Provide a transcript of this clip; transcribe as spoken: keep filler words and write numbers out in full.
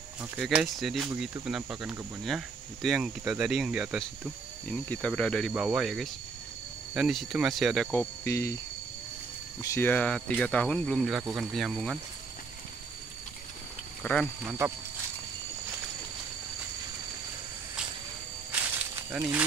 Oke guys, jadi begitu penampakan kebunnya. Itu yang kita tadi yang di atas itu. Ini kita berada di bawah ya guys. Dan di situ masih ada kopi usia tiga tahun belum dilakukan penyambungan. Keren, mantap. Dan ini